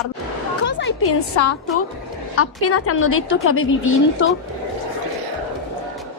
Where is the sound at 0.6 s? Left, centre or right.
Left.